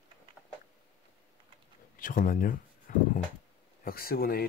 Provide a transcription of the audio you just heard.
잠깐만요. X분의 1.